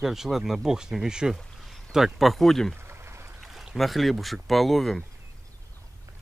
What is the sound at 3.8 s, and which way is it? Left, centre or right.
Speech, centre.